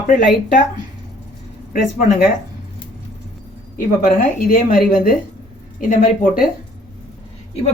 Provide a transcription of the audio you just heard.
அப்படியே லைட்டாக ப்ரெஸ் பண்ணுங்கள். இப்போ பாருங்கள், இதே மாதிரி வந்து இந்த மாதிரி போட்டு இப்போ.